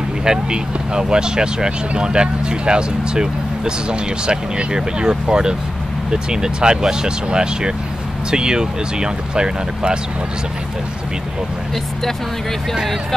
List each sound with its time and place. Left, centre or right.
0.2 s speech: right